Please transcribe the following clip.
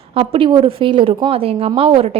அப்படி ஒரு ஃபீல் இருக்கும். அதை எங்கள் அம்மா ஒரு